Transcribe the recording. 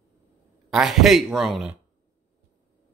I hate Rona.